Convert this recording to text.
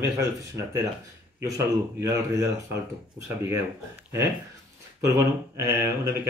Més radioaficionatera. Jo us saludo, jo era el rei de l'asfalto, ho sapigueu. Eh? Pues bueno, una mica.